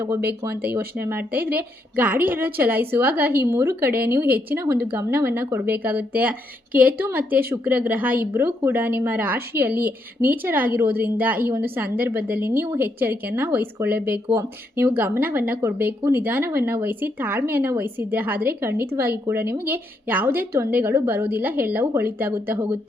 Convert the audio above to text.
ತಗೋಬೇಕು ಅಂತ ಯೋಚನೆ ಮಾಡ್ತಾ ಇದ್ದರೆ, ಗಾಡಿಯನ್ನು ಚಲಾಯಿಸುವಾಗ ಈ ಮೂರು ಕಡೆ ನೀವು ಹೆಚ್ಚಿನ ಒಂದು ಗಮನವನ್ನು ಕೊಡಬೇಕಾಗುತ್ತೆ. ಕೇತು ಮತ್ತು ಶುಕ್ರ ಗ್ರಹ ಇಬ್ಬರೂ ಕೂಡ ನಿಮ್ಮ ರಾಶಿಯಲ್ಲಿ ನೀಚರಾಗಿರೋದ್ರಿಂದ ಈ ಒಂದು ಸಂದರ್ಭದಲ್ಲಿ ನೀವು ಎಚ್ಚರಿಕೆಯನ್ನು ವಹಿಸ್ಕೊಳ್ಳಬೇಕು. ನೀವು ಗಮನವನ್ನು ಕೊಡಬೇಕು, ನಿಧಾನವನ್ನು ವಹಿಸಿ, ತಾಳ್ಮೆಯನ್ನು ವಹಿಸಿದ್ದೆ ಆದರೆ ಖಂಡಿತವಾಗಿ ಕೂಡ ನಿಮಗೆ ಯಾವುದೇ ತೊಂದರೆಗಳು ಬರೋದಿಲ್ಲ, ಎಲ್ಲವೂ ಒಳಿತಾಗುತ್ತಾ ಹೋಗುತ್ತೆ.